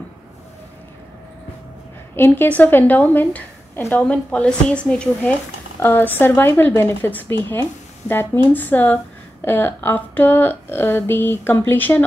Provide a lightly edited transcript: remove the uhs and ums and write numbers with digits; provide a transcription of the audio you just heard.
In case of endowment, endowment policies में जो है सर्वाइवल बेनिफिट्स भी हैं। That means after the completion.